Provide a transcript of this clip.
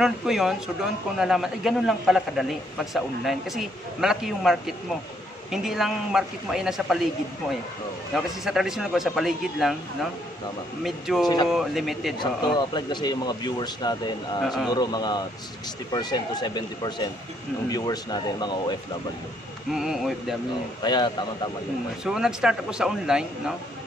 Ko yon, so doon ko nalaman, ay ganun lang pala kadali pag sa online. Kasi malaki yung market mo. Hindi lang market mo ay nasa paligid mo eh. Oo. No, kasi sa traditional ko, sa paligid lang, no? Tama. Medyo limited. Sakto, applied kasi yung mga viewers natin, siguro mga 60% to 70% ng viewers natin, mga OFW. OFW. Oo, kaya tama-tama yun. So nag-start ako sa online, no?